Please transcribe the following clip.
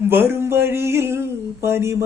வரும் வழியில் பனி.